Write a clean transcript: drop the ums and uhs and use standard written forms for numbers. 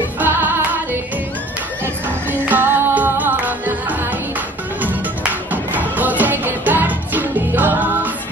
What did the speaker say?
Everybody, let's move it all night. We'll take it back to the old.